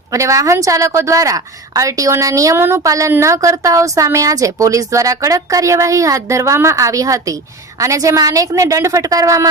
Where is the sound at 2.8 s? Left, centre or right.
Right.